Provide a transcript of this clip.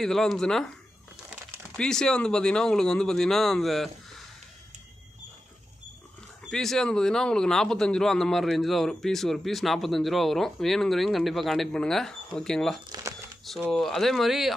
இதெல்லாம் வந்து பார்த்தீங்கன்னா பீஸே வந்து பார்த்திங்கன்னா உங்களுக்கு வந்து பார்த்திங்கன்னா அந்த பீஸே வந்து பார்த்திங்கன்னா உங்களுக்கு 45 ரூபா அந்த மாதிரி ரேஞ்சு தான் வரும். பீஸ் ஒரு பீஸ் 45 ரூபா வரும். வேணுங்கிறவங்க கண்டிப்பாக கான்டாக்ட் பண்ணுங்கள், ஓகேங்களா? ஸோ அதே மாதிரி.